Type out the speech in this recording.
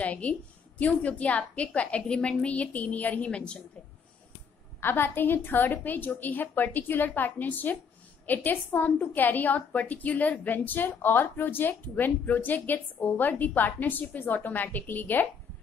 जाएगी। क्यों? क्योंकि आपके एग्रीमेंट में ये 3 ईयर ही मेंशन थे। अब आते हैं थर्ड पे, जो कि है particular partnership. It is formed to carry out particular venture or project. When project gets over, the partnership is automatically get